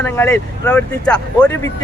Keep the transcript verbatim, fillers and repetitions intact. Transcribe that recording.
ങ്ങളിൽ പ്രവർത്തിച്ച ഒരു.